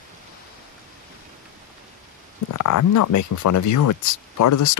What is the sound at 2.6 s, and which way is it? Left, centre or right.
Speech, left.